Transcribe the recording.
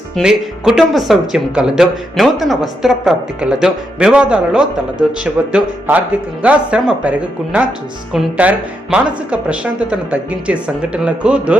కుటుంబ సౌఖ్యం కలదు. నూతన వస్త్ర ప్రాప్తి కలదు. వివాదాలలో తలదూర్చవద్దు. ఆర్థికంగా శ్రమ పెరగకుండా చూసుకుంటారు. మానసిక ప్రశాంతతను తగ్గించే సంఘటనలకు.